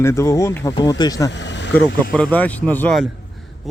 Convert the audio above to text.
Двигун, автоматична коробка передач. На жаль,